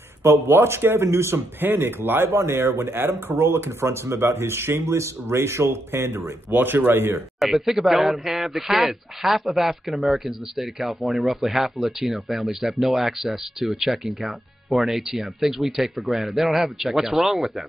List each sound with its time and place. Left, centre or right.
0.2 s speech: right
7.3 s speech: centre